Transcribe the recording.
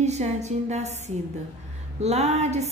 Jardim da Cida, lá de